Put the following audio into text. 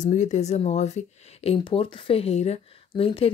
2019, em Porto Ferreira, no interior.